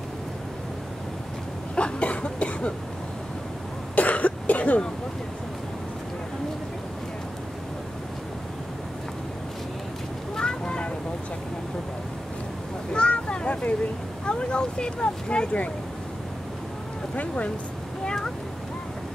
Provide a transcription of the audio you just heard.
Mother. They're both checking in for bed. Mother. What, baby? I want to go see the penguins. Drink. The penguins? Yeah.